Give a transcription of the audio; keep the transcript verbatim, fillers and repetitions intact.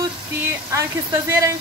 Tutti, anche stasera.